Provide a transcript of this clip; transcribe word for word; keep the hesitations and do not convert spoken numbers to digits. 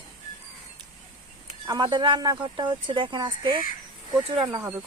আমাদের রান্নাঘরটা হচ্ছে দেখেন আজকে কচু রান্না হবে।